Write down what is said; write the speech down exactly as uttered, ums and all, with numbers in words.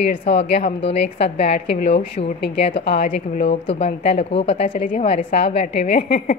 अरसा हो गया हम दोनों एक साथ बैठ के व्लॉग शूट नहीं किया, तो आज एक व्लॉग तो बनता है, लोगों को पता चले जी हमारे साथ बैठे हुए।